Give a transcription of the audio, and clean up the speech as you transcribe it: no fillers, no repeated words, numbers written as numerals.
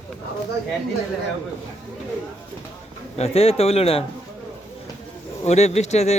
আচ্ছা তো হইলো না, ওরে 20 টাকা।